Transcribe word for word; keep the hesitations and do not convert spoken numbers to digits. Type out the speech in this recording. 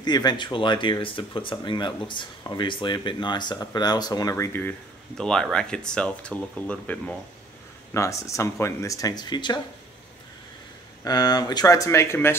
The eventual idea is to put something that looks obviously a bit nicer, but I also want to redo the light rack itself to look a little bit more nice at some point in this tank's future. Um, we tried to make a mesh.